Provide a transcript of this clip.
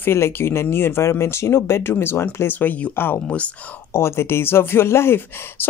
Feel like you're in a new environment. You know, bedroom is one place where you are almost all the days of your life. So.